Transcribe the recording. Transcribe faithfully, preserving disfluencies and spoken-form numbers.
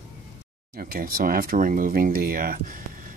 Okay, so after removing the uh,